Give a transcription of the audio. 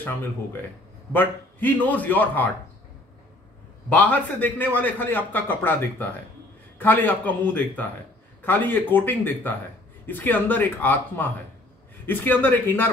शामिल हो गए। But he knows your heart. बाहर से देखने वाले खाली आपका कपड़ा देखता है, खाली आपका मुंह देखता है, खाली ये कोटिंग देखता है। इसके अंदर एक आत्मा है, इसके अंदर एक इनर।